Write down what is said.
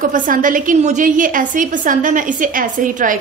को पसंद है, लेकिन मुझे ये ऐसे ही पसंद है, मैं इसे ऐसे ही ट्राई।